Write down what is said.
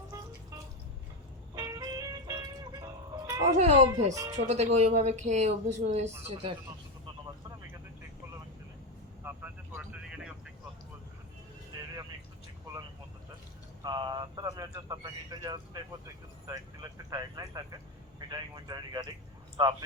অবশ্য অভ্যেস, ছোট থেকে ওইভাবে খেয়ে অভ্যেস হয়ে এসেছে তো একটা। অসংখ্য ধন্যবাদ স্যার। আমি এখান থেকে চেক করলাম, অ্যাকচুয়ালি আপনার যে প্রোডাক্টের রিগার্ডিং আপনি কথা বলছিলেন, সেই আমি একটু চেক করলাম এর মধ্যে স্যার। স্যার, আমি জাস্ট আপনাকে এটা জানাতে চাইবো যে অ্যাকচুয়ালি একটা টাইমলাইন থাকে এটাই উইন্টার রিগার্ডিং, তো আপনি।